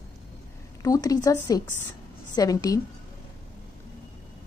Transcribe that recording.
2 3 are 6, 17.